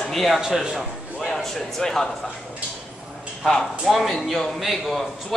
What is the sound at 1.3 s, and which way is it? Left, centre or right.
Speech, centre.